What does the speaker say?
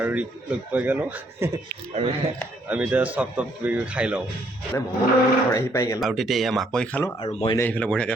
আৰু লগ পাই গ'লোঁ আৰু আমি এতিয়া চব টপ কিবা কিবি খাই লওঁ। মানে ম'ম' ঘৰ আহি পাই গ'লো আৰু তেতিয়া এয়া মাকৈ খালোঁ আৰু মইনা এইফালে বঢ়িয়াকৈ।